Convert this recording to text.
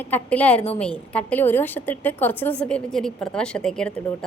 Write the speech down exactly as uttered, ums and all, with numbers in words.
കട്ടിലായിരുന്നു main. കട്ടിൽ ഒരു വശത്തിട്ട് കുറച്ച് ദിവസം കഴിയുമ്പോൾ ഞാൻ ഇപ്പുറത്തെ വശത്തേക്ക് എടുത്തിടും കേട്ടോ.